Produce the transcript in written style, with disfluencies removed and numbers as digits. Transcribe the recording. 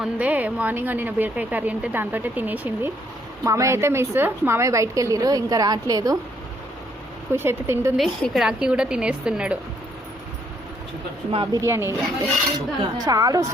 ముందే మార్నింగ్ వండిన బీరకాయ కర్రీ అంటే దాంతో తినేసింది. మామయ్య అయితే మిస్, మామయ్య బయటకు వెళ్ళిర్రు, ఇంకా రావట్లేదు. ఖుషి అయితే తింటుంది, ఇక్కడ అక్కి కూడా తినేస్తున్నాడు. మా బిర్యానీ చాలా.